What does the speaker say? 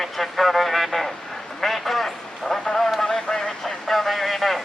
Вітчизняної війни. Мій дід, ветеран Великої Вітчизняної війни.